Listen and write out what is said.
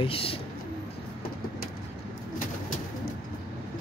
Guys.